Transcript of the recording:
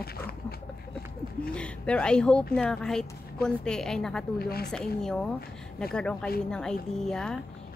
Ko. Pero I hope na kahit konti ay nakatulong sa inyo, nagkaroon kayo ng idea.